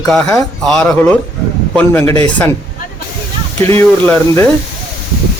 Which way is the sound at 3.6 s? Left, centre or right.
Right.